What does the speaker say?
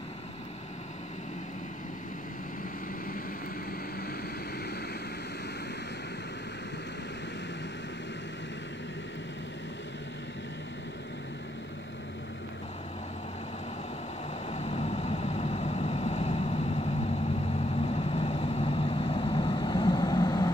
(no speech)